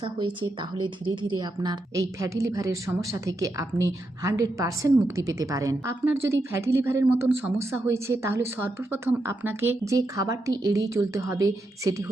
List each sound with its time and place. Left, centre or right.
0.0 s speech: right